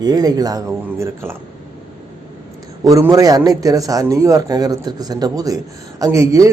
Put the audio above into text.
ஏழைகளாகவும் இருக்கலாம். ஒரு முறை அன்னை தெரசா நியூயார்க் நகரத்திற்கு சென்றபோது அங்கே 7